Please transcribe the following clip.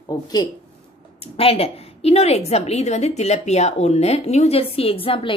Okay, and இன்னொரு example, இது வந்து திலப்பியா ஒன்று. New Jersey example.